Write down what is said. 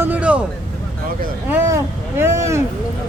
ഒന്നിടോ.